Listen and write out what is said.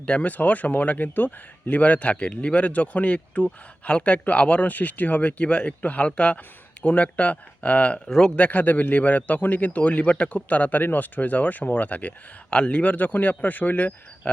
Damage হওয়ার সম্ভাবনা কিন্তু লিভারে থাকে। লিভারে যখনই একটু হালকা একটু আবরণ সৃষ্টি হবে কিংবা একটু হালকা কোনো একটা রোগ দেখা দেবে লিভারে, তখনই কিন্তু ওই লিভারটা খুব তাড়াতাড়ি নষ্ট হয়ে যাওয়ার সম্ভাবনা থাকে। আর লিভার যখনই আপনার শরীরে